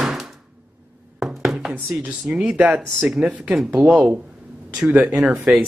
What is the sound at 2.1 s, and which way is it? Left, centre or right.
Speech, centre.